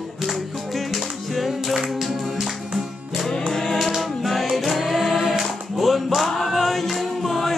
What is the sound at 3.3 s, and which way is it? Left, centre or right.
Music, centre.